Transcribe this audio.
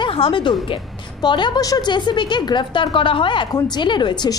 হামিদুলকে। পরে অবশ্য জেসিবিকে গ্রেফতার করা হয়, এখন জেলে রয়েছে।